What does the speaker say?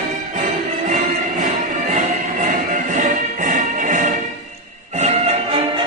(no speech)